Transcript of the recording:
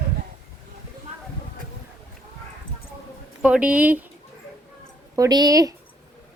പൊടി പൊടി.